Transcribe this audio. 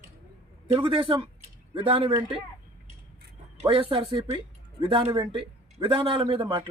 తెలుగుదేశం విధానం ఏంటి, వైఎస్ఆర్సీపీ విధానం ఏంటి, విధానాల మీద మాట్లాడు.